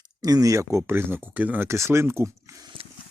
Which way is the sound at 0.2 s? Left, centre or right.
Right.